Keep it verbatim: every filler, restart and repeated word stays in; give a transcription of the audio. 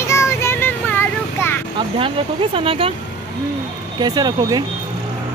उधर मैं मारूंगा। आप ध्यान रखोगे सना का? कैसे रखोगे?